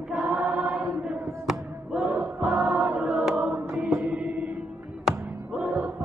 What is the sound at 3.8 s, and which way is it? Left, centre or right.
Music, right.